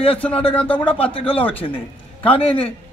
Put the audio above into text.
చేస్తున్నట్టుగా కూడా పత్రికల్లో వచ్చింది. కానీ